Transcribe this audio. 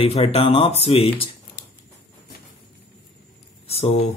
If I turn off switch, so